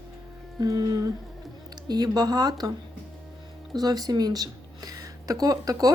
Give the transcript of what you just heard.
Її багато, зовсім інша. Такого.